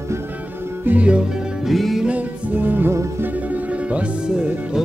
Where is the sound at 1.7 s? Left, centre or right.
Centre.